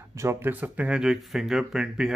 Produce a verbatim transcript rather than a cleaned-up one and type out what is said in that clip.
जो आप देख सकते हैं, जो एक फिंगरप्रिंट भी है।